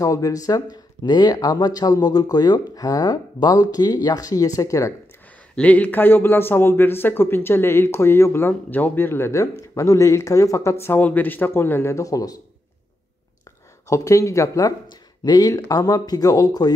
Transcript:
Savol berilsa, ne ama chal mog'ulkoyo, ha, balki yaxshi yesa kerak. Le ilkayo bilan savol berilsa, ko'pincha le ilkoyo bilan javob beriladi. Mana le ilkayo faqat savol berishda qo'llaniladi xolos. Xo'p, keyingi gaplar. Neil ama piga olkoyo.